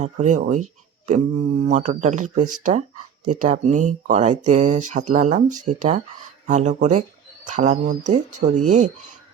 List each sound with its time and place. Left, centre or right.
0.0 s speech: right